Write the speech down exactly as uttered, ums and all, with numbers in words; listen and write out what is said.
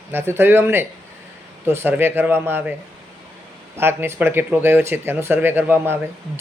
નથી થયું અમને, તો સર્વે કરવામાં આવે. પાક નિષ્ફળ કેટલો ગયો છે તેનું સર્વે કરવામાં આવે.